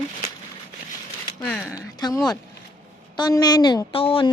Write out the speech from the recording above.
ทั้งหมด ต้นแม่หนึ่งต้น